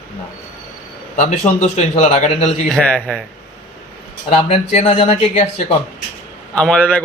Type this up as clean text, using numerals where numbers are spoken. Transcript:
না। তা আপনি সন্তুষ্ট ইনশাল্লাহ ঢাকা ডেন্টাল চিকিৎসা? হ্যাঁ। আর আপনার চেনা জানা কে কে আসছে কোন? আমার এলাকা।